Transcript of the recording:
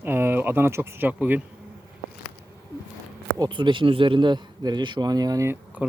Adana çok sıcak bugün. 35'in üzerinde derece şu an yani.